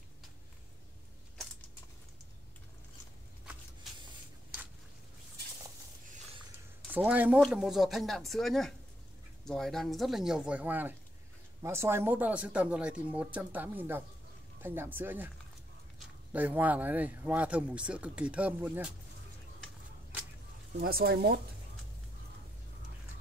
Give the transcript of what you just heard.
Số 21 là một giò thanh đạm sữa nhé. Giò đang rất là nhiều vòi hoa này. Mã số 21 bác là sưu tầm giò này thì 180.000 đồng. Thanh đạm sữa nhé. Đầy hoa này đây, hoa thơm mùi sữa cực kỳ thơm luôn nhé. Mã số 21.